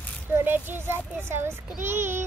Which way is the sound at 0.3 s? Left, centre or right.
Right.